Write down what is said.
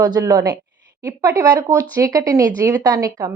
రోజుల్లోనే. ఇప్పటి వరకు చీకటి నీ జీవితాన్ని.